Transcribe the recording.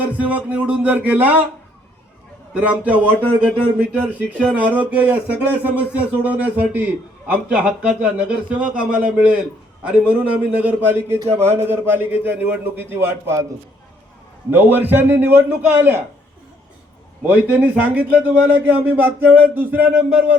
नगरसेवक निवडून जर गेला तर आमच्या water, gutter, metre, शिक्षण, आरोग्य या सगळ्या समस्या सोडवण्यासाठी आमच्या हक्काचा नगरसेवक आम्हाला मिळेल. आणि म्हणून आम्ही नगरपालिकेच्या, महानगरपालिकेच्या निवडणुकीची वाट पाहत होतो. 9 वर्षांनी निवडणुका आल्या. मोहितेंनी सांगितलं तुम्हाला की आम्ही मागच्या वेळेस दुसऱ्या नंबरवर.